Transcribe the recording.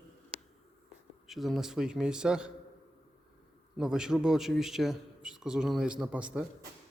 Siedzą na swoich miejscach. Nowe śruby oczywiście. Wszystko złożone jest na pastę.